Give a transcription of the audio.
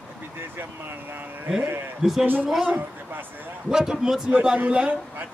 Hein? Li son moun nwa. Ou wè tout manti yo ba nou la?